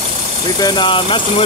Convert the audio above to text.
We've been messing with